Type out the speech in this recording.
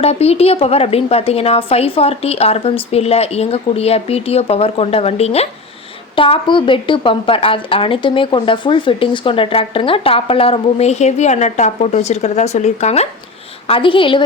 PTO power அப்படின்னு பார்த்தீங்கன்னா 540 RPM ஸ்பீடில் இயங்கக்கூடிய பிடிஓ பவர் கொண்ட வண்டிங்க. Top, bed, bumper அது அனைத்துமே கொண்ட ஃபுல் ஃபிட்டிங்ஸ் கொண்ட டிராக்டருங்க. டாப்பெல்லாம் ரொம்பவுமே ஹெவியான டாப் போட்டு வச்சிருக்கிறதா சொல்லியிருக்காங்க. அதிக இழுவை.